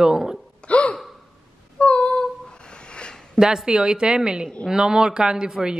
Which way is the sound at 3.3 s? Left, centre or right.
Centre.